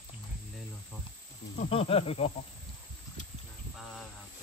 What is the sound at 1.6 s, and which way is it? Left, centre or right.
Insect, centre.